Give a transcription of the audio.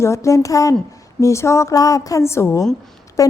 ยศเลื่อนขั้น มีโชคลาภขั้นสูง เป็น